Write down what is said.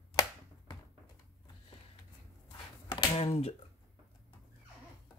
And